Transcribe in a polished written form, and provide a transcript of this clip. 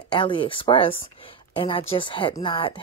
AliExpress, and I just had not